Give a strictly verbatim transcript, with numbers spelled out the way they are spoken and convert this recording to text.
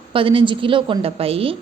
பதினஞ்சு கிலோ கொண்ட பை.